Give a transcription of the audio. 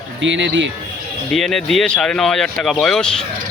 DNA দিয়ে। DNA দিয়ে 9,500 টাকা। বয়স?